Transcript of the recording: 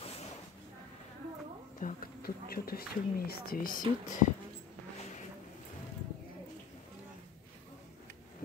Так, тут что-то все вместе висит.